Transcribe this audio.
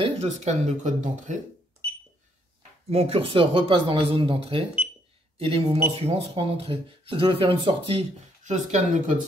Je scanne le code d'entrée. Mon curseur repasse dans la zone d'entrée et les mouvements suivants seront en entrée. Je vais faire une sortie, je scanne le code.